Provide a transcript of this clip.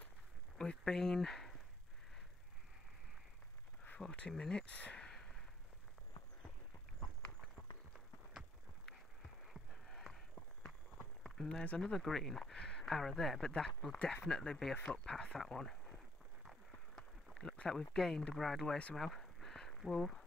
We've been 40 minutes. And there's another green arrow there, but that will definitely be a footpath, that one. Looks like we've gained a bridleway somehow. We'll